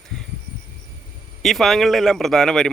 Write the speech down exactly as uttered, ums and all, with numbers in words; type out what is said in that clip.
ഈ ഭാഗങ്ങളിലെല്ലാം പ്രധാന വരുമാനം.